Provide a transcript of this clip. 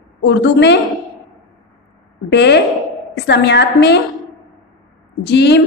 उर्दू में, बे इस्लामियात में, जीम।